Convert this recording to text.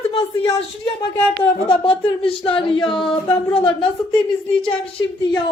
Ya şuraya bak, her tarafı da batırmışlar ya. Ben buraları nasıl temizleyeceğim şimdi ya?